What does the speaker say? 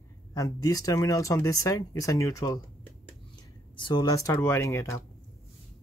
And these terminals on this side is a neutral. So let's start wiring it up.